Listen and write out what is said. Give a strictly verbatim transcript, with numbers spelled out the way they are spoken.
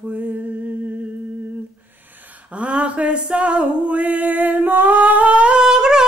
Bhfuil. Ach is a bhfuil mo.